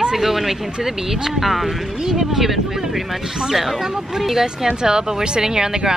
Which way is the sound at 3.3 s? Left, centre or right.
Centre.